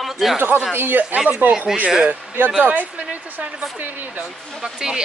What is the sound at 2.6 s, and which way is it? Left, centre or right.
Speech, right.